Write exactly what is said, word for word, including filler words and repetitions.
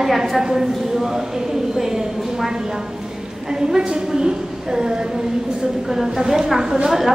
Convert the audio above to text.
Alleanza con Dio e comunque di Maria. Allora, invece qui, eh, in questo piccolo tabernacolo, la